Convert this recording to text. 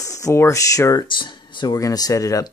4 shirts, so we're going to set it up.